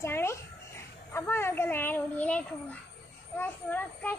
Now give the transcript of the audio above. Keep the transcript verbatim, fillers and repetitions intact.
ആണ്. അപ്പൊ നമുക്ക് നേരെ ഉടിയിലേക്ക് പോവാം. Guys, ഇവിടൊക്കെ.